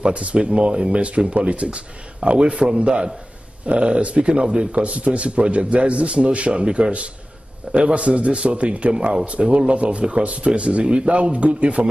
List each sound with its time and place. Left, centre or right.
0.0 s a man's voice: right